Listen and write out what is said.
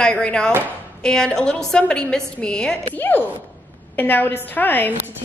Right now, and a little somebody missed me. It's you. And now it is time to take.